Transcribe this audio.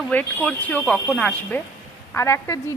Wait করছি ও কখন আসবে। আর একটা জিনিস।